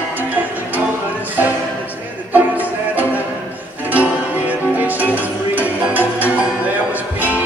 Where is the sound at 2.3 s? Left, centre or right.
Right.